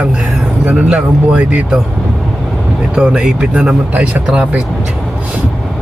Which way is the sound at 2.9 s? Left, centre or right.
Centre.